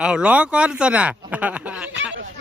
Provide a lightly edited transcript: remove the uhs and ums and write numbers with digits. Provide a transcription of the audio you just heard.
เอารอก่อนซะนะ